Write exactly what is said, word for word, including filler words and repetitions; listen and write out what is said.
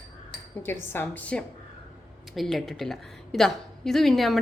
എനിക്കൊരു സംശയം. ഇല്ല, ഇട്ടിട്ടില്ല. ഇതാ, ഇത് പിന്നെ നമ്മുടെ.